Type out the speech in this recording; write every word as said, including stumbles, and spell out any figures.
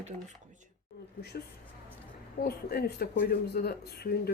Maydanoz koyacağım. Unutmuşuz. Olsun, en üstte koyduğumuzda da suyun.